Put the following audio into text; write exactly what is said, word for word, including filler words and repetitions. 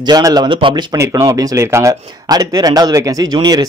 ஜேர்னலில் வந்து பப்ளிஷ் பண்ணியிருக்கணும் அப்படின்னு சொல்லியிருக்காங்க. அடுத்து ரெண்டாவது வேகன்சி ஜூனியர்.